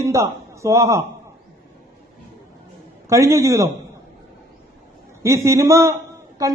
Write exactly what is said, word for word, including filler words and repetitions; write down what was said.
സ്വാഹ. കഴിഞ്ഞ ജീവിതം. ഈ സിനിമ.